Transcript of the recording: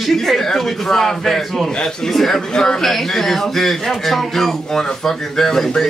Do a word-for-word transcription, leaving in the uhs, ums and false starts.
She came through with the five facts on him. He said every crime that niggas did and do on a fucking daily basis.